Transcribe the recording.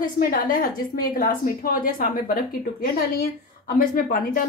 इसमें डाला है जिसमें एक गिलास मीठा हो जाए, साथ में बर्फ़ की टुकड़ियाँ डाली हैं। अब मैं इसमें पानी डालूँ।